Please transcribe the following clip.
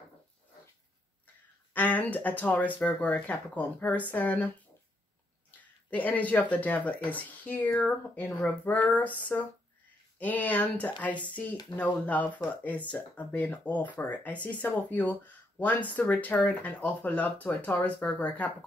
And a Taurus, Virgo, or a Capricorn person. The energy of the devil is here in reverse. And I see no love is being offered. I see some of you wants to return and offer love to a Taurus, Virgo, or Capricorn.